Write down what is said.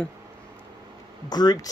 Group